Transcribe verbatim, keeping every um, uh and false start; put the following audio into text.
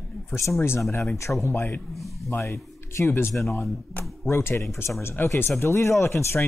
For some reason, I've been having trouble. My, my cube has been on rotating for some reason. Okay, so I've deleted all the constraints.